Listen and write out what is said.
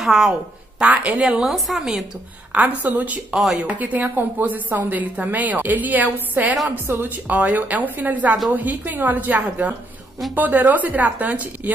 Hall, tá? Ele é lançamento Absolute Oil. Aqui tem a composição dele também, ó. Ele é o Serum Absolute Oil, é um finalizador rico em óleo de argan, um poderoso hidratante e